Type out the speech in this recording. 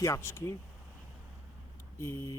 Pijaczki i